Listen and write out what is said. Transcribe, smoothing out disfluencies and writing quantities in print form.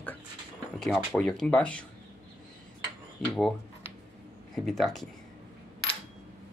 Coloquei um apoio aqui embaixo e vou rebitar aqui.